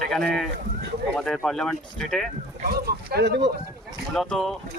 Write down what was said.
এখানে আমাদের পার্লামেন্ট স্ট্রিটে মূলত।